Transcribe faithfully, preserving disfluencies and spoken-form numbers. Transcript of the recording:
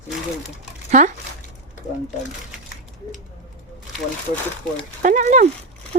Single ko. Ha? One tag. one forty-four. Kana lang.